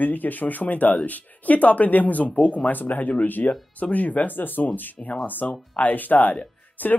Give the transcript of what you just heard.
Vídeo de questões comentadas. Que tal aprendermos um pouco mais sobre a radiologia, sobre os diversos assuntos em relação a esta área? Seja